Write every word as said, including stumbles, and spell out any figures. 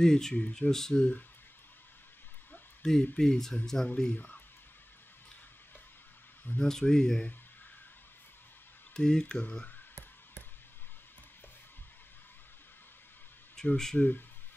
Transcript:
力矩就是力臂乘上力嘛。那所以第一格就是。